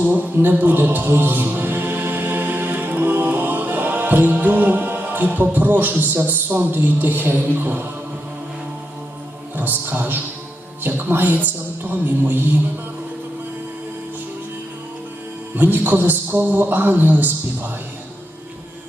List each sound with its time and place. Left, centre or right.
0.0 s a man's voice: right
9.6 s a man's voice: right
15.5 s a man's voice: right